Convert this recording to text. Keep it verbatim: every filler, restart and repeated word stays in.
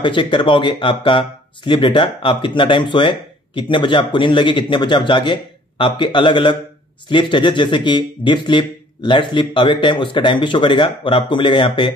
पे चेक कर पाओगे आपका स्लीप डेटा, आप कितना टाइम सोए, कितने बजे आपको नींद लगी, कितने बजे आप जागे, आपके अलग अलग स्लीप स्टेजेस जैसे कि deep sleep, light sleep, awake time, उसका टाइम भी शो करेगा। और आपको मिलेगा यहाँ पे।